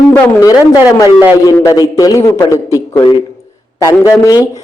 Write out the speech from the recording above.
இன்பம் நிரந்தரமல்ல என்பதை தெளிவுபடுத்திக் கொள். தங்கமே,